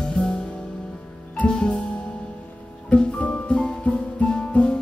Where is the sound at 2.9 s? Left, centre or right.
Left.